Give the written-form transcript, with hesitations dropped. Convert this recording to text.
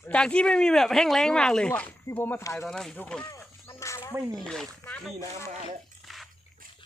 จากที่ไม่มีแบบแห้งแล้งมากเลย ที่ผมมาถ่ายตอนนั้นทุกคน มันมาแล้ว ไม่มีเลยนี่น้ำมาแล้ว